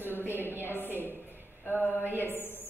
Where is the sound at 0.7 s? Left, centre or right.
Left.